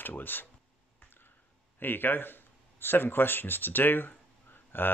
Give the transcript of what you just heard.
Afterwards. Here you go. 7 questions to do.